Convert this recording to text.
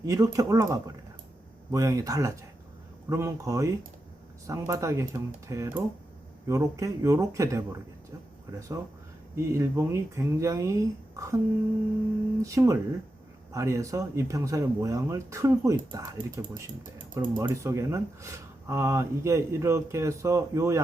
이렇게 올라가 버려요. 모양이 달라져요. 그러면 거의 쌍바닥의 형태로 요렇게 돼버리겠죠. 그래서 이 일봉이 굉장히 큰 힘을 발휘해서 이평선의 모양을 틀고 있다, 이렇게 보시면 돼요. 그럼 머릿속에는 아, 이게 이렇게 해서 요